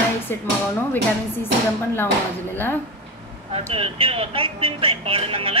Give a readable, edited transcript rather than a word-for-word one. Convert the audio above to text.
एक सेट मगाउनु, vitamin C serum पनि लाउनु हजुरले ल। हजुर, त्यो सनस्क्रिन चाहिँ पर्दैन मलाई।